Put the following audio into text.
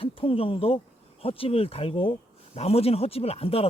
한 통 정도 헛집을 달고 나머지는 헛집을 안 달았.